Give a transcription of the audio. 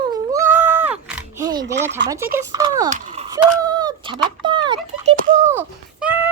와! 헤, 내가 잡아주겠어. 슉! 잡았다. 띠띠뽀. 아!